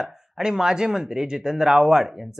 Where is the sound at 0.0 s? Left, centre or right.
Centre.